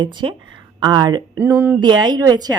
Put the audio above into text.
আর নুন দেয়াই রয়েছে।